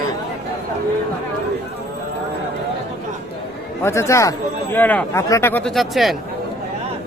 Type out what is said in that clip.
ও চাচা, আপনারটা কত চাচ্ছেন?